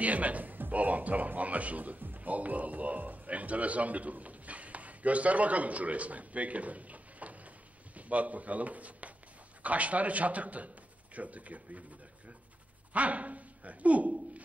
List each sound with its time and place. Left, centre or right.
0.0 s a man's voice: right
12.9 s speech: right